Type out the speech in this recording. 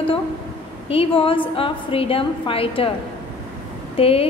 હતો. He was a freedom fighter. તે